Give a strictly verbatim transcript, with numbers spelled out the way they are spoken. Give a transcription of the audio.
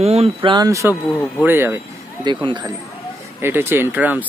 মন প্রাণ সব ভরে যাবে। দেখুন খালি, এটা হচ্ছে এন্ট্রান্স।